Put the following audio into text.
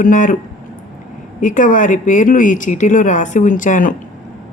ఉన్నారు. ఇక వారి పేర్లు ఈ చీటీలో రాసి ఉంచాను.